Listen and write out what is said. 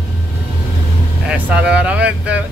È stato veramente